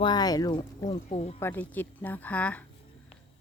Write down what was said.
ไหว้หลวงองค์ปู่ปาริจิตนะคะ